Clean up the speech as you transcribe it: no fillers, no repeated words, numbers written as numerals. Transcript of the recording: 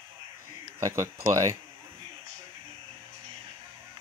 If I click play,